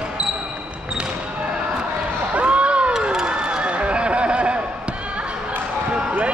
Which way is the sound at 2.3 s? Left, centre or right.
Right.